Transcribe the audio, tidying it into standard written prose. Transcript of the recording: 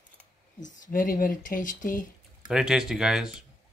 It's very, very tasty. Very tasty, guys.